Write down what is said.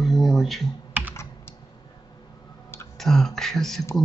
Не очень. Так, сейчас, секунду.